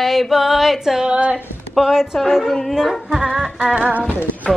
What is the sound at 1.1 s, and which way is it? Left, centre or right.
Speech, right.